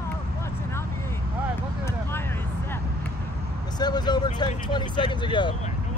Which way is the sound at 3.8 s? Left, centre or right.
Centre.